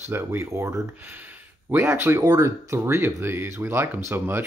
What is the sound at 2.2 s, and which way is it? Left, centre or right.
Speech, right.